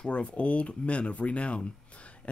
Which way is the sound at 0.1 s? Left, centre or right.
Left.